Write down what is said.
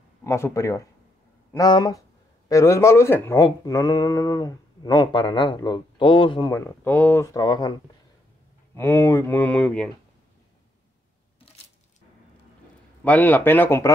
más superior. Nada más. Pero ¿es malo ese? No, no, no, no, no, no, no, no, para nada. Todos son buenos, todos trabajan muy, muy, muy bien. Valen la pena comprar.